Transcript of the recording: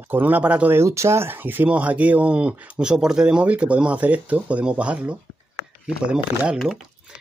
Con un aparato de ducha hicimos aquí un soporte de móvil que podemos hacer esto, podemos bajarlo y podemos girarlo.